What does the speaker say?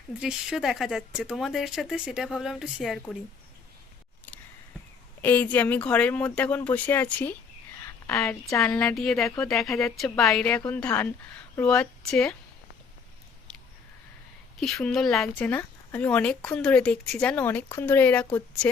দৃশ্য দেখা যাচ্ছে, তোমাদের সাথে সেটা ভাবলাম একটু শেয়ার করি। এই যে আমি ঘরের মধ্যে এখন বসে আছি, আর জানলা দিয়ে দেখো দেখা যাচ্ছে বাইরে এখন ধান রোয়াচ্ছে। কি সুন্দর লাগছে না? আমি অনেকক্ষণ ধরে দেখছি জানো, অনেকক্ষণ ধরে এরা করছে।